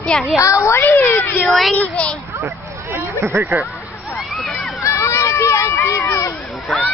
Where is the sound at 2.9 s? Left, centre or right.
Right.